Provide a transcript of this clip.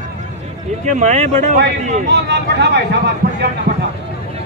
इनके माए बड़ा भाई मोहनलाल बैठा भाई साहब, पंजाब ना बैठा।